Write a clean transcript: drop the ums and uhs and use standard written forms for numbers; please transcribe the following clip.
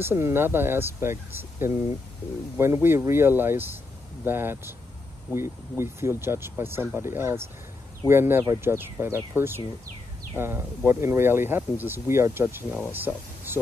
Another aspect in when we realize that we feel judged by somebody else, we are never judged by that person. What in reality happens is we are judging ourselves.